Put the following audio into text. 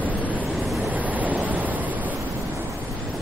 (no speech)